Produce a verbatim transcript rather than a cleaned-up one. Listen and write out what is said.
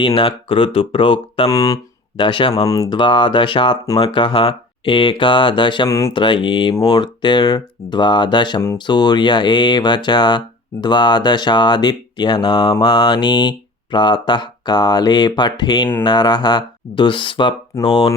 दिनक्रतुप्रोक्तं दशमं द्वादशात्मकः। एकादशं त्रयीमूर्तिर्द्वादशं सूर्य एव च। द्वादशादित्यनामानि प्रातःकाले पठेन्नरः। दुःस्वप्नो।